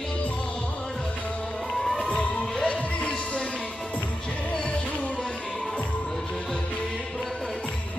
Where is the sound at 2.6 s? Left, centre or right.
Left.